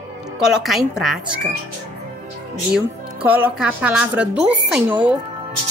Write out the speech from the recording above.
Colocar em prática, viu? Colocar a palavra do Senhor.